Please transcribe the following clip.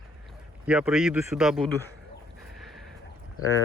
Я приїду сюди, буду.